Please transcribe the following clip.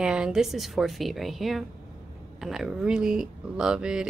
And this is 4 feet right here, and I really love it.